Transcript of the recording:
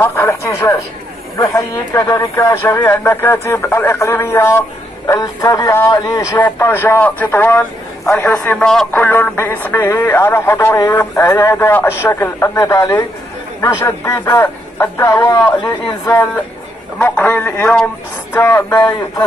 في الاحتجاج. نحيي كذلك جميع المكاتب الإقليمية التابعة لجهة طنجة تطوان الحسيمة، كل باسمه على حضورهم على هذا الشكل النضالي. نجدد الدعوة لإنزال مقبل يوم 6 ماي.